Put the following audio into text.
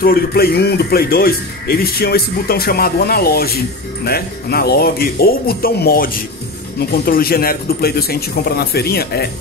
Do Play 1, do Play 2, eles tinham esse botão chamado Analog, né? Analog ou botão Mod. No controle genérico do Play 2 que a gente compra na feirinha, é.